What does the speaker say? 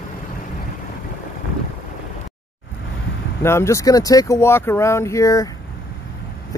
Now I'm just going to take a walk around here. The